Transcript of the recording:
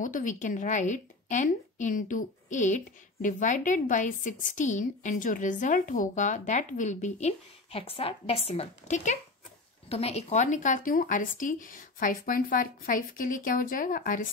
तो we can write n into 8 divided by 16 and जो result होगा that will be in hexadecimal. ठीक है, तो मैं एक और निकालती हूँ। RST 5.5 के लिए क्या हो जाएगा,